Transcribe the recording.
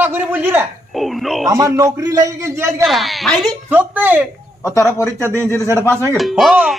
করে বলছি রে। আমার নকরি লাগে গেছে আজকে। মাইরি। সত্যি। ও তোরা পরীক্ষা দিয়েছিলি, সেটা পাস হয়ে গেল? হ্যাঁ।